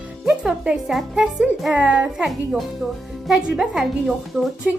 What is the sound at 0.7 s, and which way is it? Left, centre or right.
Speech, right.